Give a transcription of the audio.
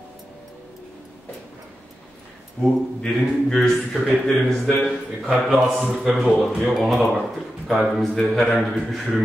Bu derin göğüslü köpeklerimizde kalp rahatsızlıkları da olabiliyor. Ona da baktık. Kalbimizde herhangi bir üfürüm